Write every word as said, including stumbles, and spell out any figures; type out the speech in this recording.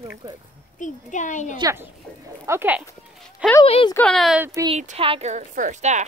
The dino. Just. Okay. Who is gonna be tagger first? Ah.